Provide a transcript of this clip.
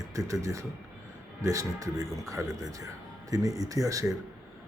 নেতৃত্বে দিয়েছিলেন দেশনেত্রী বেগম খালেদা জিয়া। তিনি ইতিহাসের।